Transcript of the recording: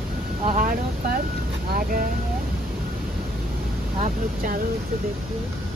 पहाड़ों पर आ गए हैं। आप लोग चारों ओर से देखिए।